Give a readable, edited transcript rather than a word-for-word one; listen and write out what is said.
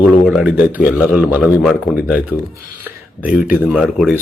ಓಡಾಡಿದ್ದಾಯಿತು, ಎಲ್ಲರಲ್ಲೂ ಮನವಿ ಮಾಡ್ಕೊಂಡಿದ್ದಾಯಿತು, ದಯವಿಟ್ಟು ಇದನ್ನು ಮಾಡಿಕೊಡಿ.